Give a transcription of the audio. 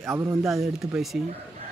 அவர் வந்து அதை எடுத்து பேசி.